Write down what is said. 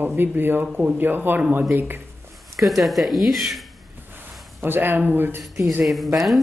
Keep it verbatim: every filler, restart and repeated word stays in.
A Biblia kódja harmadik kötete is az elmúlt tíz évben.